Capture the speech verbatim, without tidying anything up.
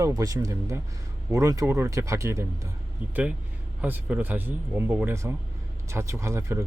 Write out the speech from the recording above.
라고 보시면 됩니다. 오른쪽으로 이렇게 바뀌게 됩니다. 이때 화살표를 다시 원복을 해서 좌측 화살표를.